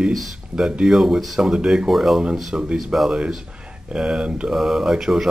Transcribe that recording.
Piece that deal with some of the decor elements of these ballets, and I chose